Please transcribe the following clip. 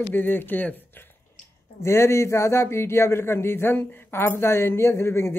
With a case. There is the pitiable condition of the Indians living.